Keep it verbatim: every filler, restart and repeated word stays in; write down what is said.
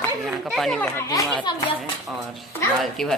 यहाँ का पानी बहुत धीमा आता है और बाल्टी भर।